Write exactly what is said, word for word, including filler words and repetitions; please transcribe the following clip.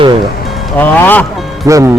อ๋อ เริ่ม